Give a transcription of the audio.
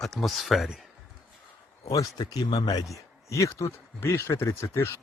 Атмосфері. Ось такі мамеді. Їх тут більше 30 штук.